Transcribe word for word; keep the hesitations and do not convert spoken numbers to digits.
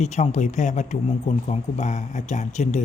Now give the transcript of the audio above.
ที่ช่องเผยแพร่วัตถุมงคลของครูบาอาจารย์เช่นเดิม